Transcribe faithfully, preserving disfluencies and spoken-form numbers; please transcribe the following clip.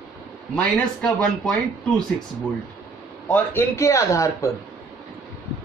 Minus का one point two six volt. और इनके आधार पर।